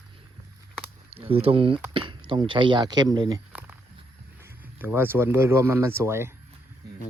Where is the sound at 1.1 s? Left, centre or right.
Centre.